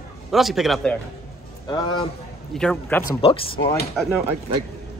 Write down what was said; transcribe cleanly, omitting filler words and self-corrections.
What else you picking up there? You gonna grab some books? Well, I.